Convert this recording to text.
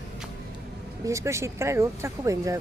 বিশেষ করে শীতকালে রোদটা খুব এনজয়।